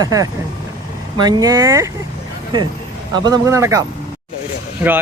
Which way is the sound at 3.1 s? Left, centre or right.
Centre.